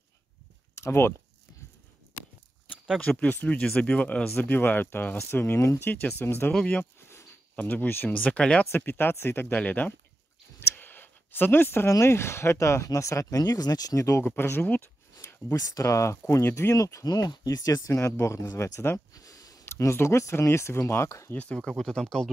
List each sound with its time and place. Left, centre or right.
0.7 s speech: left
3.0 s speech: centre
6.5 s speech: centre
6.8 s a sound: left
7.5 s speech: left
8.7 s speech: left
10.6 s a sound: left
11.9 s speech: left
14.2 s speech: left
15.5 s speech: left
17.8 s speech: left
19.1 s a sound: left
19.6 s speech: left
21.3 s speech: centre